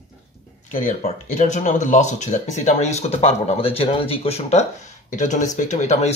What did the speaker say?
Career part, এটার জন্য আমাদের লস হচ্ছে। That means এটা আমরা ইউজ করতে পারবো না। আমাদের জেনারেল যে ইকুয়েশনটা, এটার জন্য স্পেকট্রাম, এটা আমরা ইউজ।